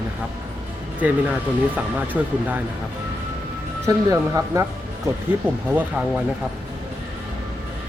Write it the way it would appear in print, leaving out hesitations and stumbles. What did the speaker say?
นะครับ Gemini ตัวนี้สามารถช่วยคุณได้นะครับ เช่นเดิมนะครับนะกดที่ปุ่ม power ค้างไว้นะครับ